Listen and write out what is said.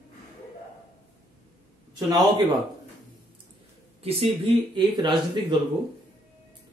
चुनाव के बाद किसी भी एक राजनीतिक दल को।